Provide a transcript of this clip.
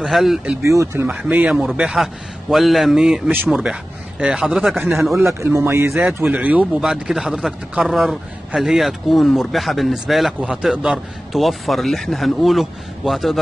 هل البيوت المحمية مربحة ولا مش مربحة؟ حضرتك إحنا هنقول لك المميزات والعيوب، وبعد كده حضرتك تقرر هل هي هتكون مربحة بالنسبة لك وهتقدر توفر اللي إحنا هنقوله وهتقدر.